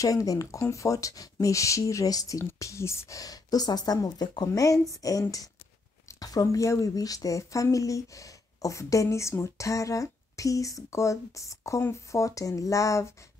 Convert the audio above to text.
Strength and comfort. May she rest in peace. Those are some of the comments, and from here we wish the family of Dennis Mutara peace, God's comfort and love.